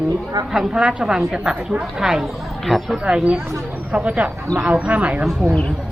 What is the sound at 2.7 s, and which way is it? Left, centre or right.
Speech, centre.